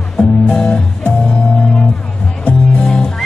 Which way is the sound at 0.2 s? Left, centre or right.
Left.